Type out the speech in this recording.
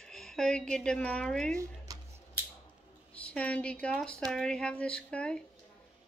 Togedemaru. Sandygast, I already have this guy.